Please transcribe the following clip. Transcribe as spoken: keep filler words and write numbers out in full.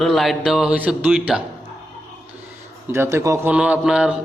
Light দেওয়া হয়েছে দুইটা, যাতে কখনো আপনার।